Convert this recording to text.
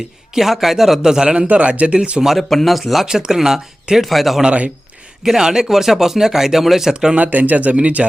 की हा कायदा रद्द झाल्यानंतर राज्यातील सुमारे 50 लाख शेतकऱ्यांना थेट फायदा होणार आहे. गेल्या अनेक वर्षापासून या कायद्यामुळे शेतकऱ्यांना त्यांच्या जमिनीच्या